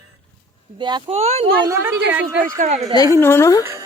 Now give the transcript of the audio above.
দেখো নোনোটা পরিষ্কার হবে। দেখি নোনো।